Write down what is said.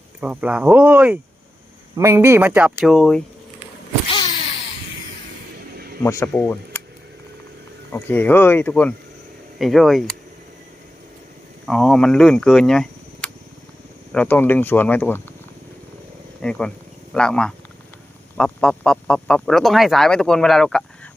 ว่าปลาโอ้ย แมงบี้มาจับเชย หมดสปูน โอเค เฮ้ย ทุกคน ไอ้เลย อ๋อ มันลื่นเกินใช่ไหม เราต้องดึงสวนไว้ทุกคน นี่ทุกคน ลากมา ปั๊บปั๊บปั๊บปั๊บปั๊บเราต้องให้สายไว้ทุกคน เวลาเรากะ